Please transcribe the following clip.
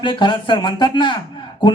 आपले खरंच सर म्हणतात ना.